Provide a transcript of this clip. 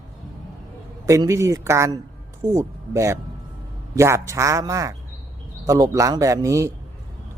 เป็นวิธีการพูดแบบ หยาบช้ามาก ตลบหลังแบบนี้